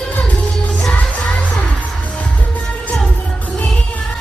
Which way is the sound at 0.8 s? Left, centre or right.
Left.